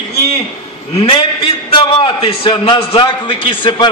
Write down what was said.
Дні не піддаватися на заклики сепаратистів.